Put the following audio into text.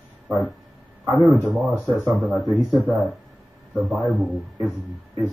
Like, I remember Jamar said something like that. He said that the Bible is